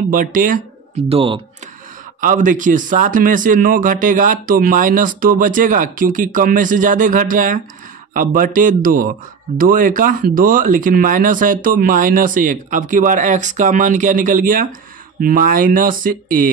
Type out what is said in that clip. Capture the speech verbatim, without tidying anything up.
बटे दो। अब देखिए सात में से नौ घटेगा तो माइनस दो बचेगा, क्योंकि कम में से ज़्यादा घट रहा है। अब बटे दो, दो एका दो, लेकिन माइनस है तो माइनस एक। अब की बार x का मान क्या निकल गया, माइनस एक।